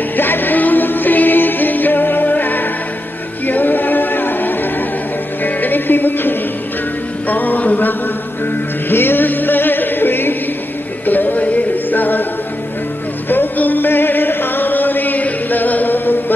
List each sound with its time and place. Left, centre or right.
0.1 s music: left
8.8 s music: left
13.3 s chant: left